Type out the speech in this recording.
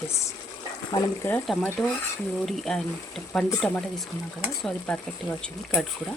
మనం ఇక్కడ tomato puree and పండు టమాటా తీసుకున్నాం కదా, సో అది పర్ఫెక్ట్గా వచ్చింది. కర్డ్ కూడా.